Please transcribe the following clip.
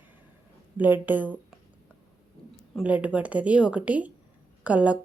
Blood పడుతుంది. ఒకటి కళ్ళకు.